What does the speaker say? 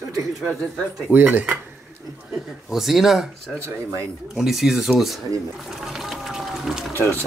Ujele. Rosina und die süße Soße.